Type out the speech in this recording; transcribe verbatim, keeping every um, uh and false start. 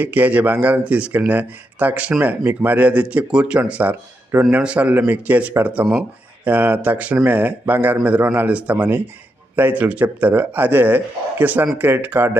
KG బంగారం తీసుకెళ్ళిన తక్షణమే మీకు మర్యాద ఇచ్చి, కూర్చోండి సార్, రెండు నిమిషాల్లో మీకు చేసి పెడతాము, తక్షణమే బంగారం మీద రుణాలు ఇస్తామని రైతులకు చెప్తారు. అదే కిసాన్ క్రెడిట్ కార్డు.